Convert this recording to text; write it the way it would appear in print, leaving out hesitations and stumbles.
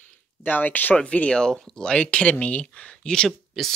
That like short video. Are you kidding me? YouTube is